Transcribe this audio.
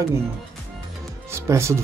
As peças do